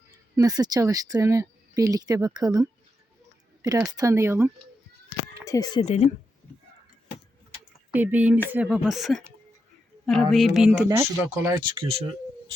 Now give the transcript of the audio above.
Nasıl çalıştığını birlikte bakalım. Biraz tanıyalım. Test edelim. Bebeğimiz ve babası arabaya bindiler. Şu da kolay çıkıyor. Şu.